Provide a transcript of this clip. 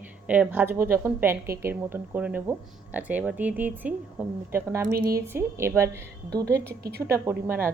ভাজবো যখন প্যানকেকের মতন করে নেব। আচ্ছা, এবার দিয়ে দিয়েছি, এটাকে নামিয়ে নিয়েছি। এবার দুধের যে কিছুটা পরিমাণ।